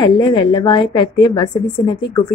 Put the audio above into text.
ඇල්ල වැල්ලවාය පැත්තේ වසවිස නැති ගොවි.